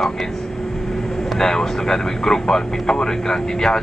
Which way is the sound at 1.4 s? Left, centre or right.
Centre.